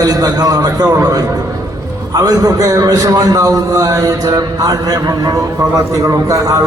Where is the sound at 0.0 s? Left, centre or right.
Right.